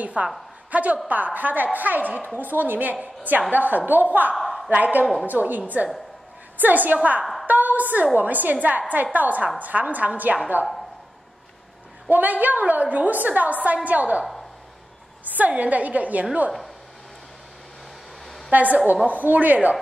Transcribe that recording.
方，他就把他在太极图说里面讲的很多话来跟我们做印证。这些话都是我们现在在道场常常讲的。我们用了儒释道三教的圣人的一个言论，但是我们忽略了。